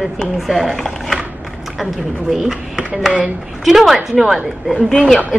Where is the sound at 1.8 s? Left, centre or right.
Centre.